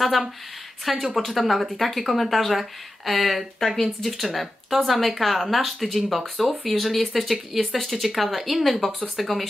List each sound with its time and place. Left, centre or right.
0.0 s speech: centre